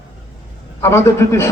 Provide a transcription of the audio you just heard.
আমাদের যদি।